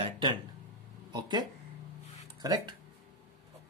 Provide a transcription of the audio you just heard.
Flattened. Okay, correct.